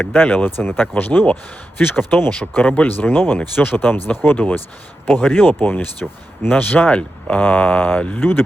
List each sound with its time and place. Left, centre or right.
0.0 s speech: left
6.9 s speech: left
8.2 s speech: left